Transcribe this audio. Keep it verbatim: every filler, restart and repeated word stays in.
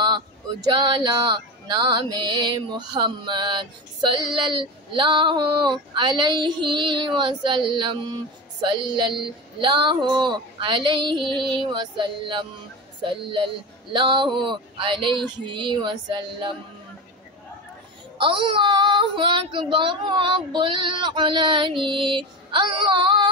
उजाला नामे मुहम्मद सल्लल्लाहु अलैहि वसल्लम, सल्लल्लाहु अलैहि वसल्लम, सल्लल्लाहु अलैहि वसल्लम। अल्लाहु अकबर रब्बुल आलमीन, अल्लाह।